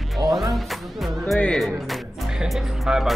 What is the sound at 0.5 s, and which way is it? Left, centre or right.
Music, centre.